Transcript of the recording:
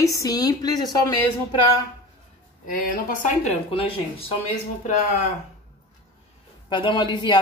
Bem simples, é só mesmo pra não passar em branco, né, gente? Só mesmo pra dar uma aliviada.